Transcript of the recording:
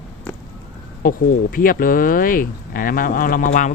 โอ้โห เพียบเลยมาเอาเรามาวาง